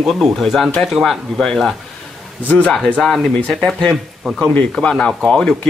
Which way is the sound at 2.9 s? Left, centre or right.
Centre.